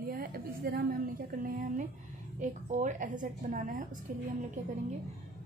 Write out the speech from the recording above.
लिया है। अब इसी तरह हमने क्या करना है, हमने एक और ऐसा सेट बनाना है। उसके लिए हम लोग क्या करेंगे,